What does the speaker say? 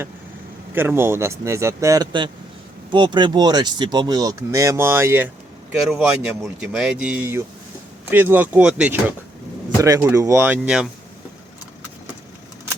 Кермо у нас не затерте. По приборочці помилок немає. Керування мультимедією. Підлокотничок з регулюванням.